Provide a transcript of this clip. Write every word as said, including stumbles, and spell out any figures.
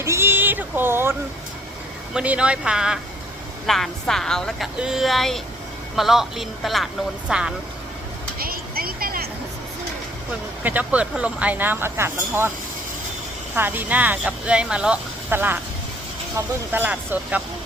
ດີທຸກຄົນ ມື້ນີ້ນ້ອຍພາຫຼານສາວແລ້ວກະເອື້ອຍມາເລາະຫຼິ້ນຕະຫຼາດໂນນສານ. อันนี้ตลาด เพิ่นก็จะเปิดพัดลมไอน้ำอากาศมันร้อน พาดีน่ากับเอื้อยมาเลาะตลาด มาเบิ่งตลาดสดกับ